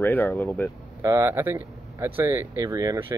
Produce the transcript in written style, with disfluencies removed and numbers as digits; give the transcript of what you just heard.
Radar a little bit. I think I'd say Avery Anderson.